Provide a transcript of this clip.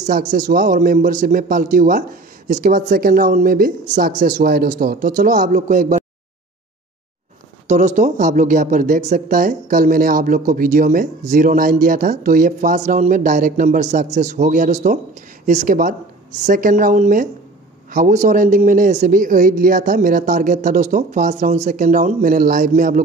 Success हुआ और membership में पलटी हुआ। इसके बाद सेकंड राउंड में भी सक्सेस हुआ है दोस्तों। तो चलो आप लोग को एक बार, तो दोस्तों आप लोग यहाँ पर देख सकता है कल मैंने आप लोग को वीडियो में 09 दिया था, तो ये फर्स्ट राउंड में direct number success हो गया दोस्तों। इसके बाद सेकंड राउंड में हाउस और एंडिंग मैंने ऐसे भी 8 लिया था, मेरा टारगेट था दोस्तों। First round second round मैंने लाइव में आप लोग।